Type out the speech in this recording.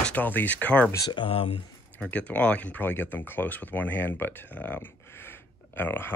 Just all these carbs, or get them, well, I can probably get them close with one hand, but I don't know how.